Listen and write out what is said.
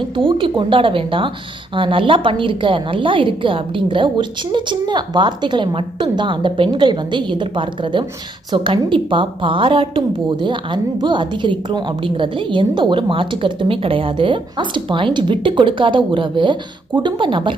தூக்கி கொண்டாட வேண்டாம். நல்லா பண்ணியிருக்க, நல்லா இருக்கு அப்படிங்கிற ஒரு சின்ன சின்ன வார்த்தைகளை மட்டும்தான் அந்த பெண்கள் வந்து எதிர்பார்க்கிறது. ஸோ கண்டிப்பாக பாராட்டும் போது அன்பு அதிகரிக்கிறோம் அப்படிங்கிறதுல எந்த ஒரு மாற்று கருத்துமே கிடையாது. லாஸ்ட் பாயிண்ட், விட்டு கொடுக்காத உறவு. குடும்ப நபர்.